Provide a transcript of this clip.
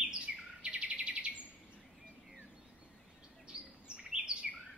(no speech)